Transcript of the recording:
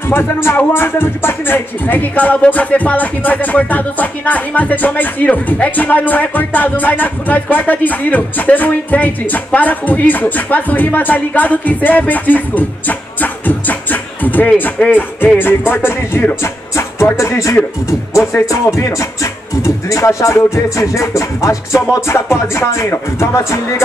Passando na rua andando de patinete. É que cala a boca, cê fala que nós é cortado, só que na rima cê toma tiro. É que nós não é cortado, nós corta de giro. Cê não entende, para com isso. Faço rima, tá ligado que cê é petisco. Ei, ei, ei, ele corta de giro, corta de giro. Vocês estão ouvindo? Desencaixado desse jeito, acho que sua moto tá quase caindo. Calma, se liga.